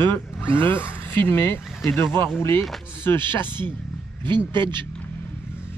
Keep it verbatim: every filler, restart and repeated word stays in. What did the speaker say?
De le filmer et de voir rouler ce châssis vintage.